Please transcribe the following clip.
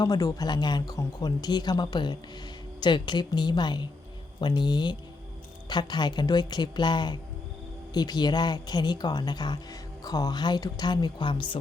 มาดูพลังงานของคนที่เข้ามาเปิด เจอคลิปนี้ใหม่ วันนี้ ทักทายกันด้วยคลิปแรก EP แรกแค่นี้ก่อนนะคะ ขอให้ทุกท่านมีความสุข